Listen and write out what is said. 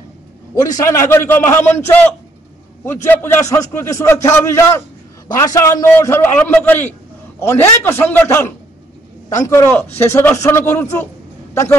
ଓଡ଼ିଶା ନାଗରିକ ମହାମଞ୍ଚ, ପୂଜ୍ୟ ପୂଜା ସଂସ୍କୃତି ସୁରକ୍ଷା ଅଭିଯାନ, ଭାଷା ଆନ୍ଦୋଳନ ଠାରୁ ଆରମ୍ଭ କରି ଅନେକ ସଂଗଠନ ତାଙ୍କର ଶେଷ ଦର୍ଶନ କରୁଛୁ। ତାଙ୍କର।